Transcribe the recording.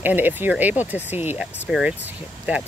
And if you're able to see spirits, that